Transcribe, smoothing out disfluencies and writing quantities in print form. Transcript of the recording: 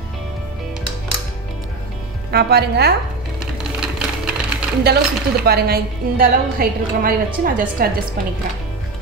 நான் பாருங்கள் இந்த அளவு சுற்றுது பாருங்கள். இந்த அளவு ஹைட் இருக்கிற மாதிரி வச்சு நான் ஜஸ்ட் அட்ஜஸ்ட் பண்ணிக்கிறேன்.